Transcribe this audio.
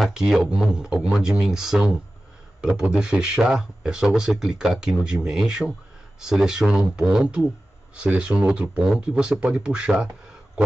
Aqui alguma dimensão para poder fechar, é só você clicar aqui no Dimension, seleciona um ponto, seleciona outro ponto e você pode puxar.